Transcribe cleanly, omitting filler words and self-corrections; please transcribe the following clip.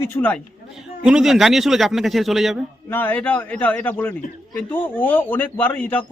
কিছু নাই। কোনোদিন জানিয়েছিল যে আপনাকে ছেড়ে চলে যাবে? না, এটা বলেনি, কিন্তু ও অনেকবার এটা।